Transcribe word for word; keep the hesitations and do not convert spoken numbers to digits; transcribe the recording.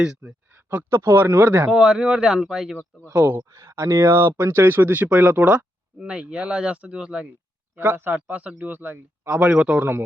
काहीच नाही, फक्त फवारणीवर ध्यान. फवारणीवर ध्यान पाहिजे फक्त बस. हो हो आणि अं, पंचेचाळीसव्या दिवशी पहिला तोडा? नाही, याला जास्त दिवस लागले, याला साठ पासष्ट दिवस लागले. आभाळी वातावरणामुळे.